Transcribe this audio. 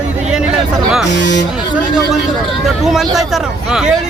ಇದು ಏನಿಲ್ಲ sir. Sir, ಇದು ಒಂದು 2 ಮಂತ್ಸ್ ಆಯ್ತು ಸರ್. ಕೇಳಿ.